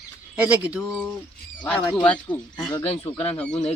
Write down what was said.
એટલે કીધું આ વાત વાતકુ વાતકુ ગગન છોકરાને હગું નહીં.